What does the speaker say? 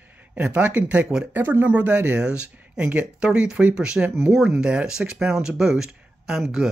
And if I can take whatever number that is and get 33% more than that at 6 pounds of boost, I'm good.